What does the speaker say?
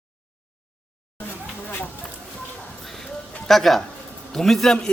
কাকা তুমি যেরকম।